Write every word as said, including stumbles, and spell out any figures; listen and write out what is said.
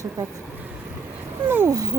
Так. Ну,